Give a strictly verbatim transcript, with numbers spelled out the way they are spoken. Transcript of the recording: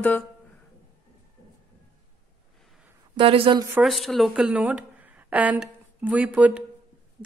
The that is the first local node, and we put.